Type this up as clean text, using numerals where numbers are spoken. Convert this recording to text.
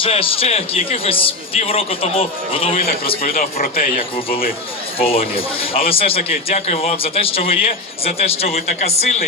Ще якихось півроку тому в новинах розповідав про те, як ви були в полоні. Але все ж таки дякуємо вам за те, що ви є, за те, що ви така сильна.